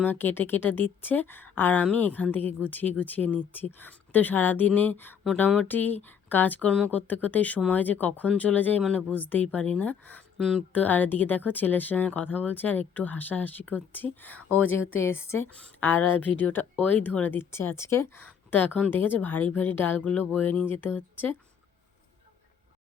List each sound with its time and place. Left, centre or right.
0.0 s a woman's voice: centre
14.8 s a woman's voice: left
15.1 s a woman's voice: centre